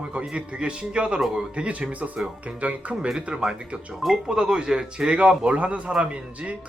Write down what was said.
보니까 이게 되게 신기하더라고요. 되게 재밌었어요. 굉장히 큰 메리트를 많이 느꼈죠. 무엇보다도 이제 제가 뭘 하는 사람인지.